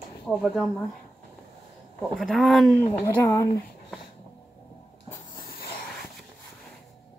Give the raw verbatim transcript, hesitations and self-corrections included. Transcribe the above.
What have I done, man? What have I done? What have I done?